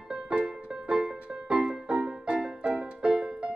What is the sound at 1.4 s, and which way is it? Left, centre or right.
Music, centre.